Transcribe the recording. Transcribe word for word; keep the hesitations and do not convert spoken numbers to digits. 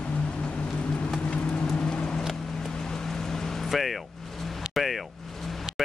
Fail. Fail.